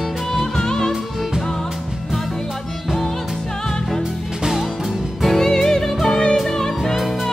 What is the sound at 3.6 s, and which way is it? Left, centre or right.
Music, centre.